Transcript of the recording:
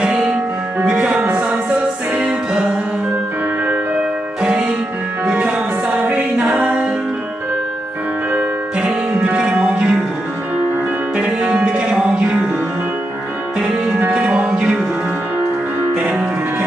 Pain will become a song so simple. Pain become a starry night. Pain became on you. Pain became on you. Pain became on you. Pain became.